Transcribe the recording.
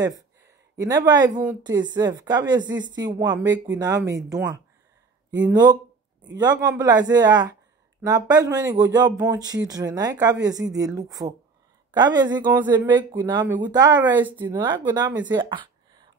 E never even tey sef, Kabiyesi still want make Queen Naomi do am. You know, e just come be like say, ah, na person wey e go just born children na im Kabiyesi dey look for. Kabiyesi come say make Queen Naomi without resting. Na Queen Naomi say, ah.